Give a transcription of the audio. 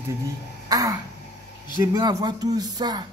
Tu te dis, ah, j'aimerais avoir tout ça.